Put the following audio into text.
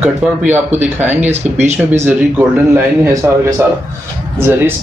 Cutwork भी आपको दिखाएंगे। इसके बीच में भी जरी गोल्डन लाइन है, सारा के सारा जरी।